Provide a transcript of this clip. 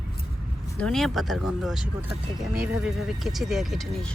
ধনিয়া পাতার গন্ধ আসে কোথার থেকে? আমি এইভাবে এইভাবে কেচি দিয়ে কেটে নিই।